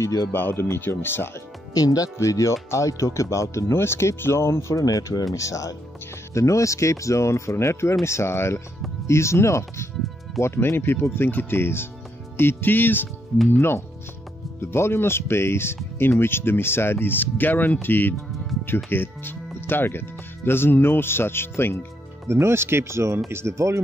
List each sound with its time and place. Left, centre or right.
0.0 s speech: left
0.3 s speech: left
1.7 s speech: left
4.8 s speech: left
12.4 s music: left
13.6 s speech: left
17.8 s music: left
18.9 s speech: left
22.3 s speech: right